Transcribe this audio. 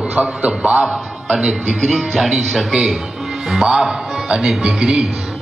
ફક્ત બાપ અને દીકરી જ જાણી શકે, બાપ અને દીકરી જ.